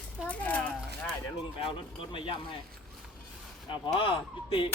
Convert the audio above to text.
ได้เดี๋ยวลุงไปเอารถมาย่ำให้ เอาพอยุติ